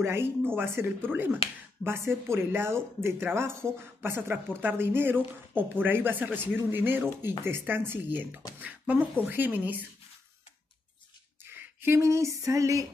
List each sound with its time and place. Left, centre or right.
0.0 s speech: right
11.4 s speech: right